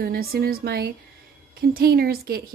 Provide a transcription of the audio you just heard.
And as soon as my containers get